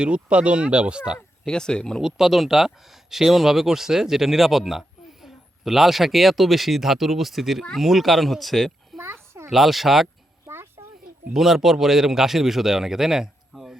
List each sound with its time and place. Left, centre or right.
0.0 s speech: centre
1.5 s speech: centre
2.0 s speech: centre
10.5 s a sound: right
11.3 s speech: centre